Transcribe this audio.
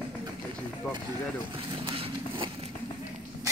This is Bob's his head up.